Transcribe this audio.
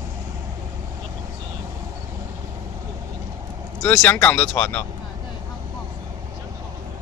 这是香港的船哦。对，香港。